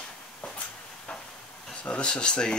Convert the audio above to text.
So this is the